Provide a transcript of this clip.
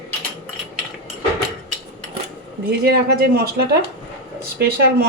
ভেজে রাখা যে মশলাটা, স্পেশাল।